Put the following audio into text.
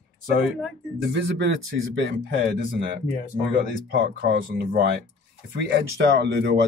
So the visibility is a bit impaired, isn't it? Yeah, we've got these parked cars on the right. If we edged out a little, I